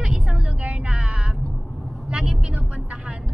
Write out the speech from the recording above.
Isang lugar na laging pinupuntahan.